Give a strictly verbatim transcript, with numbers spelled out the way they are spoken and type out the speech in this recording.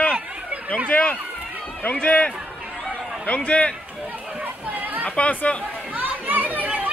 영재야, 영재, 영재, 아빠 왔어.